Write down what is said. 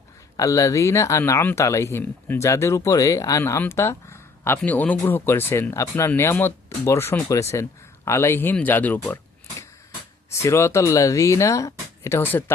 আল্লাযীনা আনআমতা আলাইহিম, যাদের উপরে আনআমতা আপনি অনুগ্রহ করেছেন, আপনার নিয়ামত বর্ষণ করেছেন, আলাইহিম যাদের উপর। সিরাতাল্লাযীনা এটা হচ্ছে।